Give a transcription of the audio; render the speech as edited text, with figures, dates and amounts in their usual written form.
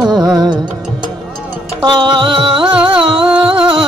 ಆ.